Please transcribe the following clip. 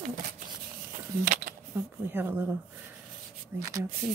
Oh, we have a little thing here.